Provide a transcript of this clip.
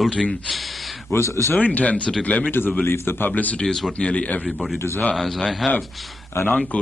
Jolting was so intense that it led me to the belief that publicity is what nearly everybody desires. I have an uncle.